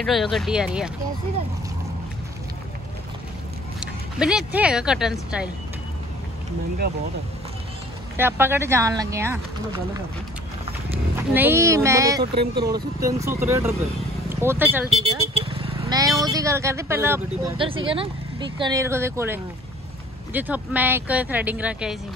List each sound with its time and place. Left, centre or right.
0.0 s speech: centre
3.8 s speech: centre
8.2 s speech: centre
11.3 s speech: centre
14.9 s vehicle: centre
16.3 s speech: centre